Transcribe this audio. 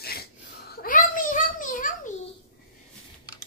Help me, help me, help me.